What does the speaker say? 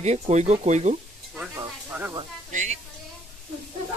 কই গো, কই গো?